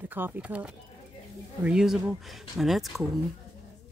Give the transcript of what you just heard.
The coffee cup. Reusable. Now that's cool.